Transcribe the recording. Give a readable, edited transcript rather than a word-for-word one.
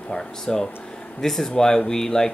Part. So this is why we like